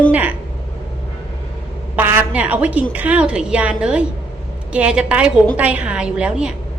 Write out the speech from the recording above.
งน่ะ ปากเนี่ยเอาไว้กินข้าวเถอะอียานเลย แกจะตายโหงตายหาอยู่แล้วเนี่ย